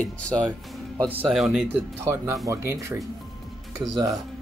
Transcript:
So I'd say I need to tighten up my gantry because